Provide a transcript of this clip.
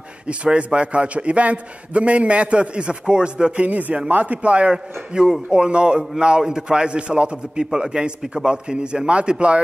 is raised by a culture event. The main method is, of course, the Keynesian multiplier. You all know now in the crisis, a lot of the people again speak about Keynesian multiplier.